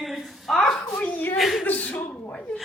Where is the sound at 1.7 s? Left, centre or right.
Left.